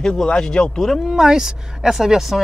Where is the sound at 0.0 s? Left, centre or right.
Centre.